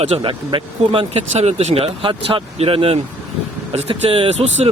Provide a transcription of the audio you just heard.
매콤한 케찹이라는 뜻인가요? 핫찹이라는 아주 특제 소스를.